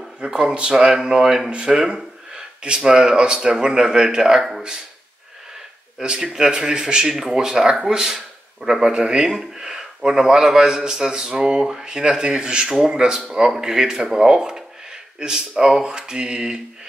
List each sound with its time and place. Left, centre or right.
0.2 s speech: centre
5.9 s speech: centre